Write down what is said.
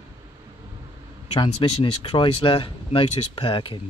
Transmission is Chrysler, motors Perkins.